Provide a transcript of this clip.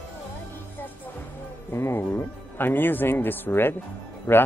思う。 I'm using this red.